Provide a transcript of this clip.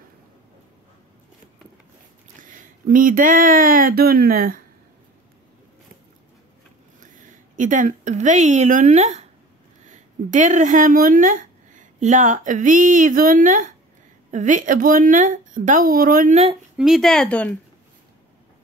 مداد. إذن ذيل، درهم، لذيذ، ذئب، دور، مداد.